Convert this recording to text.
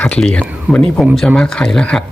หัสเหรียญวันนี้ผมจะมาไขรหัส